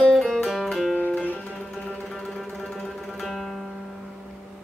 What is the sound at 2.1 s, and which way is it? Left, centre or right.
Music, centre.